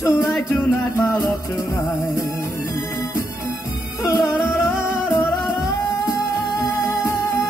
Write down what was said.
Tonight, tonight, my love, tonight. La, la, la, la, la, la.